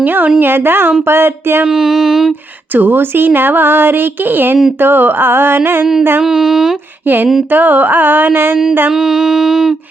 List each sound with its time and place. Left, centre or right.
0.0 s speech: right
1.6 s music: centre
2.7 s speech: right
6.2 s music: centre
7.0 s a sound: right
8.9 s music: centre